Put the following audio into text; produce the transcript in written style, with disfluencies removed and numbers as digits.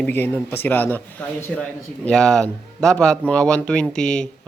Binibigay nun, pasira na. Kaya sirain ng CDR. Yan. Dapat mga 120.